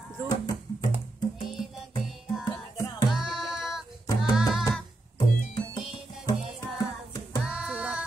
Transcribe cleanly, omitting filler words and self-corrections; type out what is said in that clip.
जो.